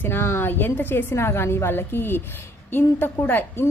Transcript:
ఎంత చేసినా కానీ వాళ్ళకి ఇంత కూడా.